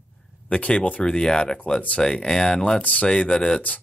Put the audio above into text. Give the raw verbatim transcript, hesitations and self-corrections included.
the cable through the attic, let's say. And let's say that it's